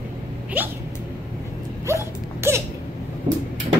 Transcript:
Ready? Ready? Get it!